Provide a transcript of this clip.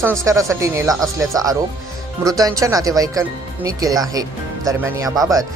संस्कारासाठी नेला असल्याचा आरोप मृतांच्या नातेवाईकांनी केला आहे. दरम्यान याबाबत.